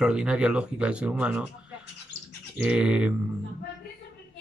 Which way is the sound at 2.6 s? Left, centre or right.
Centre.